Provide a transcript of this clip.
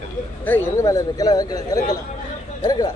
ஏய், எங்க மேலே இறங்கல, இறங்கல, இறங்கல.